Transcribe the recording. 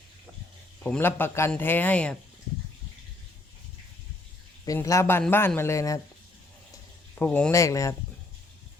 ผมรับประกันแท้ให้ครับ เป็นพระบ้านบ้านมาเลยนะครับ พบองค์แรกเลยครับ